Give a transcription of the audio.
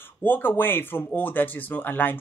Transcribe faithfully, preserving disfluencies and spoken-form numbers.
Walk away from all that is not aligned.